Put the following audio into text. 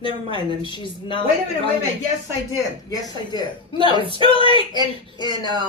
Never mind, then she's not. Wait a minute, wait a minute. Yes, I did. Yes, I did. No, it's too late. In